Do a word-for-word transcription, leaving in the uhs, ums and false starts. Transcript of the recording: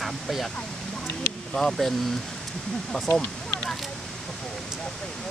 ขามเปียก ก็เป็น ปลาส้มนะ